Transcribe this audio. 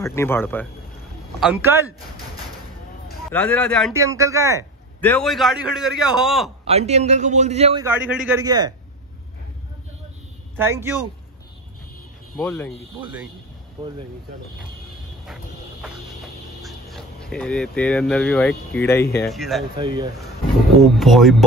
नहीं फाड़ पाए। Uncle Radhe Radhe. Aunty uncle कहाँ है? देखो कोई गाड़ी खड़ी कर गया हो। आंटी अंकल को बोल दीजिए कोई गाड़ी खड़ी कर गया है। Thank you. बोल देंगी, बोल देंगी, बोल देंगी। चलो। तेरे अंदर भी भाई कीड़ा ही है। सही है। ओ भाई।